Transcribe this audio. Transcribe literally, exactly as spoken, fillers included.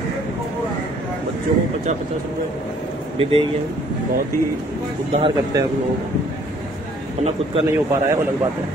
बच्चों को पचास पचास रुपये भी देंगे हम, बहुत ही उद्धार करते हैं हम लोगों का, अपना खुद का नहीं हो पा रहा है वो अलग बात है।